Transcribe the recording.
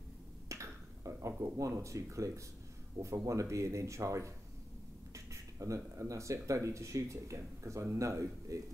I've got one or two clicks, or if I want to be an inch high, and that's it. I don't need to shoot it again because I know it.